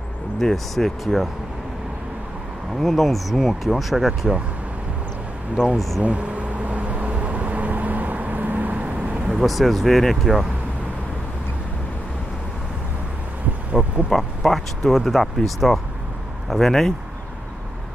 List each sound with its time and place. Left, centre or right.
0.4 s speech: centre
1.0 s speech: centre
2.8 s speech: centre
6.0 s vehicle: right
9.3 s speech: centre
13.7 s speech: right
14.1 s speech: centre